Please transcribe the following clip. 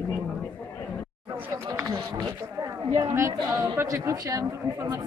Hned pak řeknu všem tu informaci.